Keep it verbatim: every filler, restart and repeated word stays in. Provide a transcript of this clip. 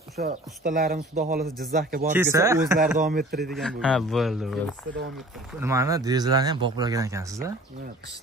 O'sha ustalarimiz xudo xohlasa Jizzaxga borib kelsa, o'zlari davom ettiradigan bo'lgan. Ha, bo'ldi, bo'ldi. Kelsa davom ettiradi. Nimani, derazalarni ham boqib olgan ekansiz-a? Ha, qish.